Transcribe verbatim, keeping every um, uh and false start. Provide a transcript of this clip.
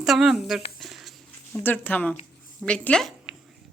Tamam dur. Dur tamam. Bekle.